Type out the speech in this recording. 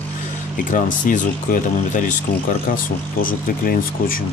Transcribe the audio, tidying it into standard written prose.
Экран снизу к этому металлическому каркасу тоже приклеен скотчем.